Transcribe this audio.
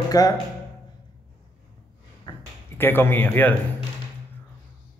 ¿Qué comía? Fíjate.